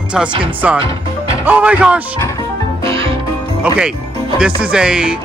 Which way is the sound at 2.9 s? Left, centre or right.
Centre.